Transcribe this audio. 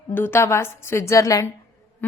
દૂતાવાસ, Switzerland.